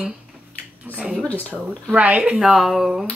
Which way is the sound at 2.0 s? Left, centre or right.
Right.